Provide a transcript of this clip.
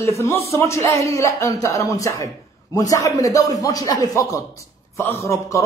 اللي في النص ماتش الأهلي لا انت أنا منسحب من الدوري في ماتش الأهلي فقط. فاغرب قرار.